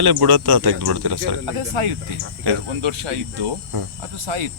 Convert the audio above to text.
ಬುಡತ್ತ ತೆಗೆದು ಬಿಡ್ತೀರಾ ಸರ್? ಅದೇ ಸಾಯುತ್ತೆ. ಒಂದು ವರ್ಷ ಇದ್ದು ಅದು ಸಾಯುತ್ತೆ.